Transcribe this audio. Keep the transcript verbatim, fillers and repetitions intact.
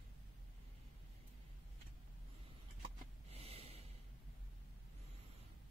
(no speech)